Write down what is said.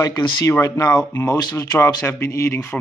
I can see right now, most of the Triops have been eating from